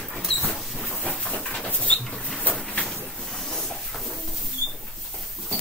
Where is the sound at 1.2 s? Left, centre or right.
Left.